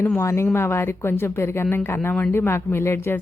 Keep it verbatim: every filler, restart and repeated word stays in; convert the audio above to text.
Morning మా వారికి కొంచెం పెరుగన్నం కన్నామండి. మాకు మిల్లెట్.